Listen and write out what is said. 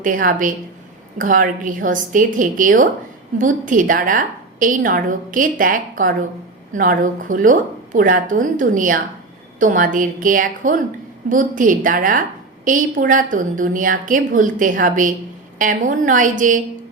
হবে। ঘর গৃহস্থে থেকেও বুদ্ধি দ্বারা এই নরককে ত্যাগ করো। নরক হলো পুরাতন দুনিয়া। তোমাদেরকে এখন বুদ্ধির দ্বারা এই পুরাতন দুনিয়াকে ভুলতে হবে। এমন নয় যে।